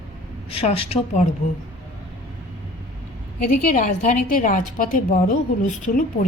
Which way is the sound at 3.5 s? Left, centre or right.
Left.